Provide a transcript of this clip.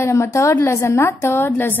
நம்ம third லெசன்னா third lesson.